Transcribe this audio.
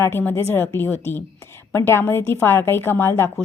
मराठीमध्ये झळकली होती, पण त्यामध्ये ती फार काही कमाल दाखवू.